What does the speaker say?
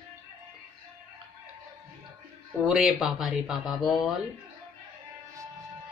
ওরে বাবা রে বাবা, বল।